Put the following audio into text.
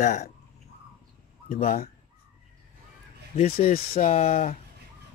That. Diba? This is